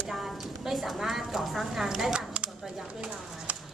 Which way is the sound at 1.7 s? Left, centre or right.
Centre.